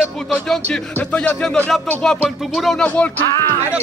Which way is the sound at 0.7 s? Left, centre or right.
Left.